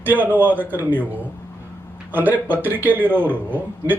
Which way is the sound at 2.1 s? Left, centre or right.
Right.